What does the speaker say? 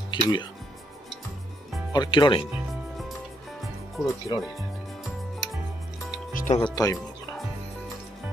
切るやん。あれ切られへんね。これは切られへんね。下がタイマーかな。